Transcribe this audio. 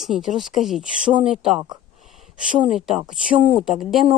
Розкажіть, що не так? Що не так? Чому так? Де ми